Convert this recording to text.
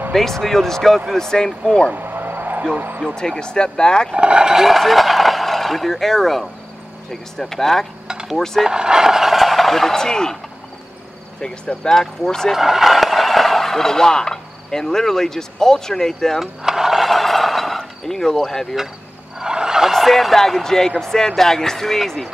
Basically, you'll just go through the same form. You'll take a step back, force it with your arrow. Take a step back, force it with a T. Take a step back, force it with a Y. And literally just alternate them. And you can go a little heavier. I'm sandbagging, Jake. I'm sandbagging. It's too easy.